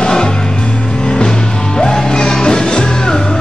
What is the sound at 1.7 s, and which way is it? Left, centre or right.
Music, left.